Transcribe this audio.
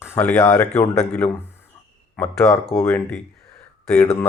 അല്ലെങ്കിൽ ആരൊക്കെ ഉണ്ടെങ്കിലും മറ്റാർക്കോ വേണ്ടി തേടുന്ന.